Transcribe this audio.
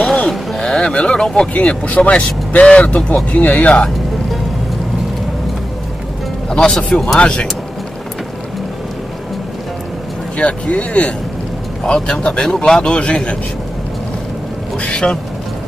É, melhorou um pouquinho, puxou mais perto um pouquinho aí, ó, a nossa filmagem. Porque aqui, ó, o tempo tá bem nublado hoje, hein, gente? Puxa.